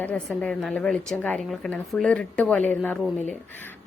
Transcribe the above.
രസമുണ്ടായിരുന്നു, നല്ല വെളിച്ചം കാര്യങ്ങളൊക്കെ ഉണ്ടായിരുന്നു. ഫുള്ള് ഇരുട്ട് പോലെയായിരുന്നു ആ റൂമിൽ.